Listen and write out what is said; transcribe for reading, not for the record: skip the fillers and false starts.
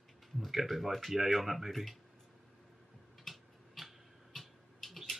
I might get a bit of IPA on that maybe.